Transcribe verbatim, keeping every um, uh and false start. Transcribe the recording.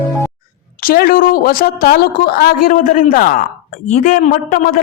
ಚೇಳೂರು ಹೊಸ ತಾಲೂಕು ಆಗಿರುವುದರಿಂದ ಇದೇ ಮೊಟ್ಟ ಮೊದಲ.